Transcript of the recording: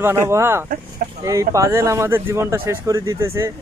বানাবো। হ্যাঁ, এই পাজেল আমাদের জীবনটা শেষ করে দিতেছে।